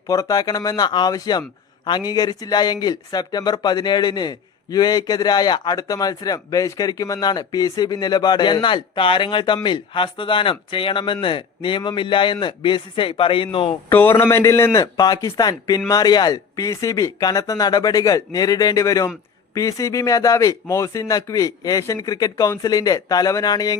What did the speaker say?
പുറത്താക്കണമെന്ന ആവശ്യം അംഗീകരിച്ചില്ല എങ്കിൽ സെപ്റ്റംബർ 17-ന് UAEക്കെതിരായ അടുത്ത മത്സരം ബഹിഷ്കരിക്കുമെന്നാണ് PCB നിലപാട്. എന്നാൽ താരങ്ങൾ തമ്മിൽ ഹസ്തദാനം ചെയ്യണമെന്ന് നിയമമില്ല എന്ന് BCCI പറയുന്നു. ടൂർണമെന്റിൽ നിന്ന് പാകിസ്ഥാൻ പിന്മാറിയാൽ PCB കനത്ത നടപടികൾ നേരിടേണ്ടി വരും. PCB മേധാവി മൊഹ്സിൻ നഖ്വി ഏഷ്യൻ ക്രിക്കറ്റ് കൗൺസിലിന്റെ തലവനാണ്.